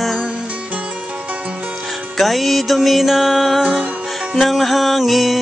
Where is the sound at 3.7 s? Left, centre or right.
Right.